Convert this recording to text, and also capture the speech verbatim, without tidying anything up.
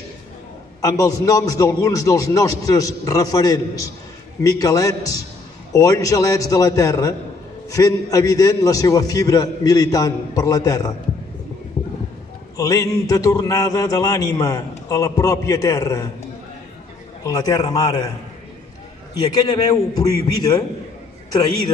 Amb els noms d'alguns dels nostres referents, Miquelets o Angelets de la Terra, fent evident la seva fibra militant per la terra. Lenta tornada de l'ànima a la pròpia terra, la terra mare, i aquella veu prohibida, traïda.